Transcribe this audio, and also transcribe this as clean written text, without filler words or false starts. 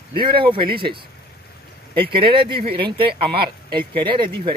Libres o felices. El querer es diferente a amar. El querer es diferente.